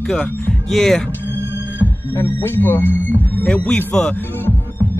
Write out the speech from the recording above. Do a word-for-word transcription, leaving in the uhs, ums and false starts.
Yeah. And Weaver. And Weaver.